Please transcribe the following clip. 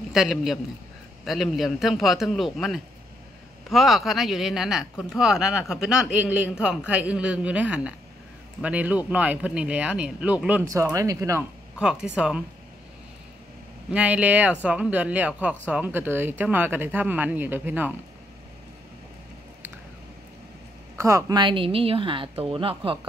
ตาเหลี่ยมๆ เนี่ย ตาเหลี่ยมๆ ทั้งพ่อทั้งลูกมันน่ะ พ่อเขานะอยู่ในนั้นน่ะ คุณพ่อนั่นน่ะ เขาไปนอนเองเลงท้องไข่อึงลืงอยู่ในหั่นน่ะ บัดนี้ลูกน้อยเพิ่นนี่แล้วนี่ ลูกรุ่นสองแล้วนี่พี่น้อง คอกที่สอง ใหญ่แล้ว 2 เดือนแล้ว คอกสองก็เลย จักหน่อยก็ได้ทำหมันอีกแล้วพี่น้อง คอกใหม่นี่มีอยู่ห้าโตเนาะ คอกเก